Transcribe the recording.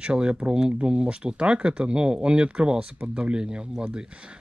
Сначала я думал, может, вот так это, но он не открывался под давлением воды.